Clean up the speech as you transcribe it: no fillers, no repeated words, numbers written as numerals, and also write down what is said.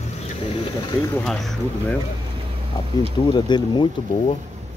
O pneu tá bem borrachudo mesmo. A pintura dele muito boa.